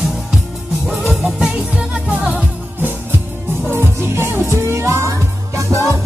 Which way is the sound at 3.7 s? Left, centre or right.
Right.